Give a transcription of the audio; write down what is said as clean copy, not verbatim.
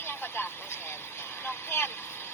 ยังก็จ้ะ น้องแทน น้องแทน